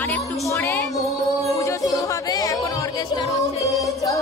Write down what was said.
আর একটু পরে পুজো শুরু হবে, এখন অর্কেস্ট্রা হচ্ছে।